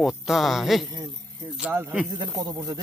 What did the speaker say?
তা হে। জাল ধার দেন কত পড়ছে।